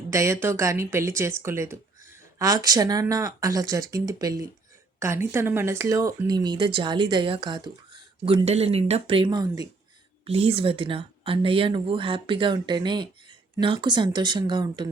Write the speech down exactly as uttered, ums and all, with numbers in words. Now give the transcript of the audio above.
దయతో కానీ పెళ్లి చేసుకోలేదు. ఆ క్షణాన అలా జరిగింది పెళ్ళి. కానీ తన మనసులో నీ మీద జాలి దయ కాదు, గుండెల నిండా ప్రేమ ఉంది. ప్లీజ్ వదిన, అన్నయ్య నువ్వు హ్యాపీగా ఉంటేనే నాకు సంతోషంగా ఉంటుంది.